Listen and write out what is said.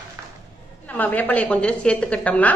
நம்ம வேப்பிலையை கொஞ்சம் சேர்த்துக்கிட்டோம்னா